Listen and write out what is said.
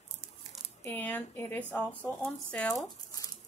And it is also on sale.